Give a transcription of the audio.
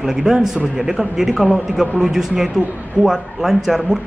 Lagi dan seterusnya. Jadi kalau 30 juznya itu kuat, lancar,